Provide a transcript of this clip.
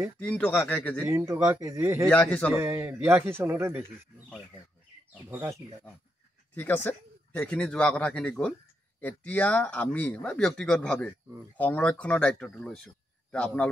3 টকাকৈ কেজি। 3 টকা কেজি। সেই 82 চনত। 82 চনতে বেচিছিলোঁ। হয় হয় হয়। ভগাচিলা। ঠিক আছে, সেইখিনি যোৱা কথাখিনি গ'ল। এতিয়া আমি ব্যক্তিগতভাৱে সংৰক্ষণৰ দায়িত্বটো লৈছোঁ। আপোনালোক।